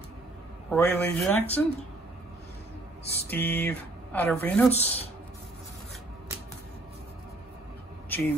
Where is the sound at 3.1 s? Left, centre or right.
Centre.